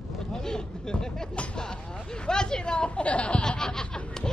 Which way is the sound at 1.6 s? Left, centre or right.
Centre.